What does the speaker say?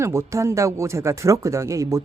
못한다고 제가 들었거든요. 이 못.